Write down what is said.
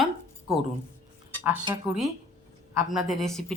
করুন। আশা করি আপনাদের রেসিপি।